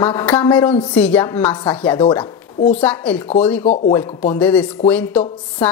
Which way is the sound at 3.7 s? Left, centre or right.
Left.